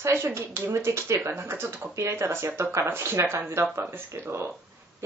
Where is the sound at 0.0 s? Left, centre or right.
Right.